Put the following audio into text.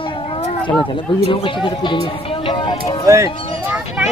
चलो चलो भैया, बच्चे तेरे कूदेंगे।